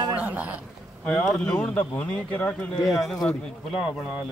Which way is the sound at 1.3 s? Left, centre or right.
Centre.